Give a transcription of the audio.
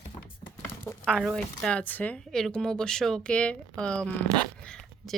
আরও একটা আছে এরকম, অবশ্য ওকে যে।